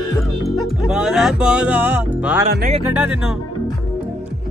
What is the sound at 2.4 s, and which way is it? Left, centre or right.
Speech, right.